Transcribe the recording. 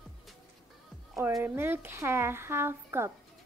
और मिल्क है half cup.